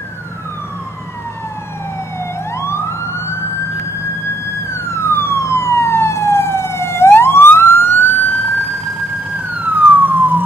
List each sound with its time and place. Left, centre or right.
2.5 s emergency vehicle: left
4.7 s emergency vehicle: left
9.6 s emergency vehicle: right